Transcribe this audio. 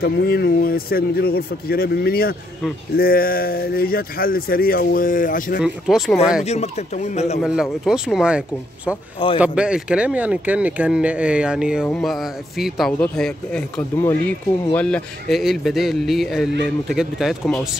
التموين والسيد مدير الغرفة التجارية بالمنيا لايجاد حل سريع وعشان تواصلوا معاكم. مدير مكتب تموين ملوي. ملوي تواصلوا معاكم صح؟ طب الكلام يعني كان يعني هم في تعويضات هيقدموها ليكم ولا إيه البدائل للمنتجات بتاعتكم أو؟